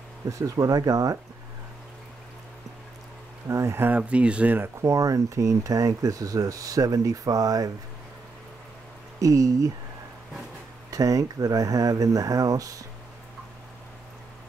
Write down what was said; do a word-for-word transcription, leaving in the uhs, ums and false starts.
This is what I got. I have these in a quarantine tank. This is a seventy-five E tank that I have in the house.